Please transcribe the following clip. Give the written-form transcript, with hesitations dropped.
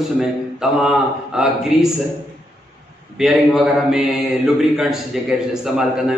۾ توهان گريس، بيئرنگ وغيره ۾ لبريڪنٽس جيڪي استعمال ڪندا.